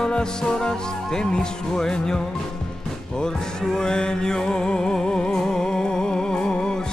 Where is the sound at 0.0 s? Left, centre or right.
Centre.